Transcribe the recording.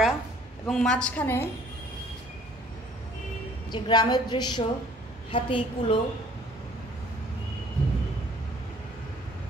এবং মাঝখানে যে গ্রামের দৃশ্য, হাতি কুলো।